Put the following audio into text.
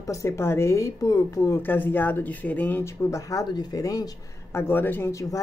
Separei por caseado diferente, por barrado diferente. Agora a gente vai.